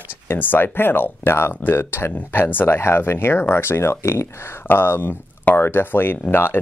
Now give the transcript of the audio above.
Inside panel. Now, the 10 pens that I have in here, or actually no, 8, are definitely not